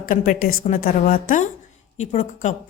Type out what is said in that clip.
పక్కన పెట్టేసుకున్న తర్వాత ఇప్పుడు ఒక కప్పు.